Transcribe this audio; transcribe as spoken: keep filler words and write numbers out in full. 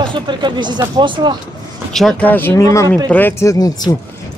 Super kad bi se zaposlila. Čak kažem, imam i predsjednicu.